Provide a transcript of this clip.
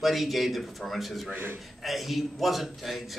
But he gave the performances regularly. He wasn't exactly.